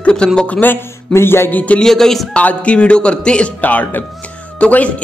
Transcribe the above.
Description box में मिल जाएगी। चलिए गाइस आज की वीडियो करते स्टार्ट। तो गाइस